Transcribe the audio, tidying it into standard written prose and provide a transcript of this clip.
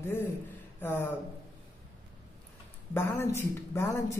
Balance sheet.